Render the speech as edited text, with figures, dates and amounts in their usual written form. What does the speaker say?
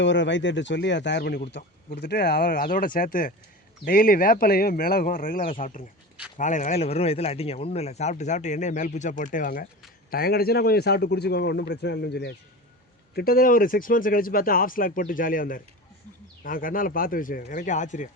ஒரு வைத்தியர்கிட்ட சொல்லி அதை தயார் பண்ணி கொடுத்தோம். கொடுத்துட்டு அவர் அதோடு சேர்த்து டெய்லி வேப்பலையும் மிளகும் ரெகுலராக சாப்பிட்ருங்க. காலையில் காலையில் வெறும் வயிற்றுல அடிங்க, ஒன்றும் இல்லை. சாப்பிட்டு சாப்பிட்டு எண்ணெயை மேல் பூச்சா போட்டே வாங்க. டைம் கிடச்சுன்னா கொஞ்சம் சாப்பிட்டு குடிச்சுக்கோங்க, ஒன்றும் பிரச்சனை இல்லைன்னு சொல்லியாச்சு. கிட்டத்தட்ட ஒரு 6 மந்த்ஸ் கழிச்சு பார்த்தா ஆஃப் ஸ்லாக் போட்டு ஜாலியாக வந்தார். நான் கண்ணால் பார்த்த விஷயம், எனக்கே ஆச்சரியம்.